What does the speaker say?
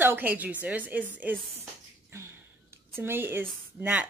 Okay, juicers is to me is not